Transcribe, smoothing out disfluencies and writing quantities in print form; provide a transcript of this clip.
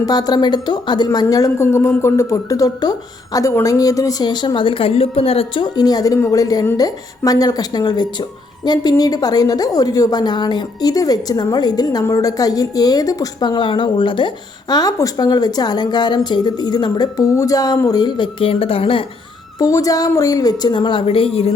മൺപാത്രമെടുത്തു, അതിൽ മഞ്ഞളും കുങ്കുമവും കൊണ്ട് പൊട്ടു തൊട്ടു. അത് ഉണങ്ങിയതിനു ശേഷം അതിൽ കല്ലുപ്പ് നിറച്ചു. ഇനി അതിനു മുകളിൽ 2 മഞ്ഞൾ കഷ്ണങ്ങൾ വെച്ചു. ഞാൻ പിന്നീട് പറയുന്നത് 1 രൂപ നാണയം. ഇത് വെച്ച് നമ്മൾ ഇതിൽ നമ്മളുടെ കയ്യിൽ ഏത് പുഷ്പങ്ങളാണോ ഉള്ളത് ആ പുഷ്പങ്ങൾ വെച്ച് അലങ്കാരം ചെയ്ത് ഇത് നമ്മുടെ പൂജാമുറിയിൽ വെക്കേണ്ടതാണ്. പൂജാമുറിയിൽ വെച്ച് നമ്മൾ അവിടെ ഇരുന്ന്.